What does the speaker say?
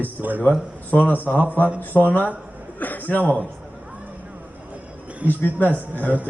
Festivali var. Sonra sahaf var. Sonra sinema var. İş bitmez. Evet.